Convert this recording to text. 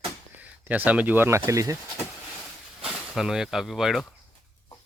ત્યાં સામે જુવાર નાખેલી છે. આનો એક આપી પાડ્યો.